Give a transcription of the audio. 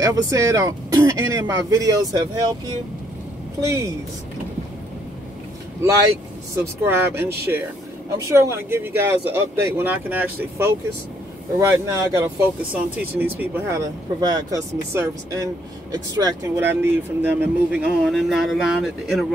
Ever said on any of my videos have helped you, please like, subscribe, and share. I'm sure I'm going to give you guys an update when I can actually focus. But right now I got to focus on teaching these people how to provide customer service and extracting what I need from them and moving on and not allowing it to interrupt.